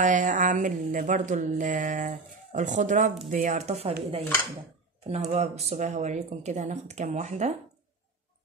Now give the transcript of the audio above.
اعمل برضو الخضرة بارطفها بايديا كده. فأنا بقى بصوا بقى هوريكم كده هناخد كام واحدة.